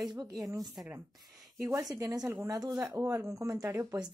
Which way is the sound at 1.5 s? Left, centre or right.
Right.